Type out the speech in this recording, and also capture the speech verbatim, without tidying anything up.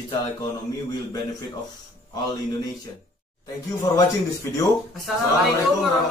Digital economy will benefit of all Indonesian. Thank you for watching this video. Assalamualaikum.